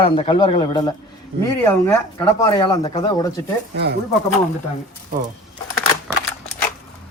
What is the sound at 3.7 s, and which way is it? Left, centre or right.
Speech, right.